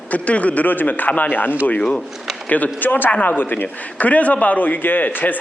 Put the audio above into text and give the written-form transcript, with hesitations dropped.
붙들고 늘어지면 가만히 안 둬요. 그래서 쪼잔하거든요. 그래서 바로 이게 제